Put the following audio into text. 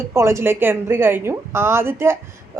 കോളേജിലേക്ക് എൻട്രി കഴിഞ്ഞു. ആദ്യത്തെ